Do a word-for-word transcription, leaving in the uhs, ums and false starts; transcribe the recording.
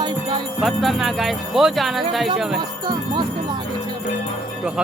ખતરનાક ગાઈસ, બહુ જ આનંદ થાય છે હવે. મસ્ત મસ્ત લાગે છે. તો.